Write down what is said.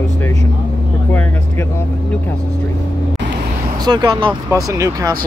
Station, requiring us to get off at Newcastle Street. So I've gotten off the bus at Newcastle.